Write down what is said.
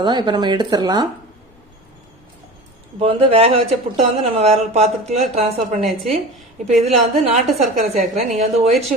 இப்போ நம்ம எடுத்துடலாம். இப்போ வந்து வேக வச்ச புட்டை வந்து நம்ம வேற ஒரு பாத்திரத்தில் ட்ரான்ஸ்ஃபர் பண்ணியாச்சு. இப்போ இதில் வந்து நாட்டு சர்க்கரை சேர்க்குறேன். நீங்கள் வந்து ஒயிட்